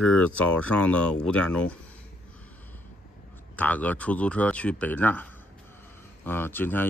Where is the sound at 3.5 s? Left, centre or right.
Centre.